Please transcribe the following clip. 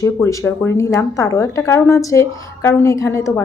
পরিষ্কার করে নিলাম। তারও একটা কারণ আছে, কারণ এখানে তো।